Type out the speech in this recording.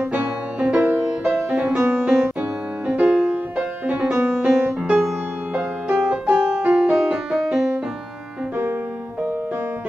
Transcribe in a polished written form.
(no speech)